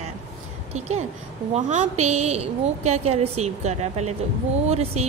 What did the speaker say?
ठीक है, वहाँ पे वो क्या क्या रिसीव कर रहा है? पहले तो वो रिसीव